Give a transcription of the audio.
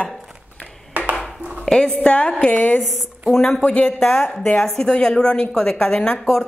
Esta que es una ampolleta de ácido hialurónico de cadena corta.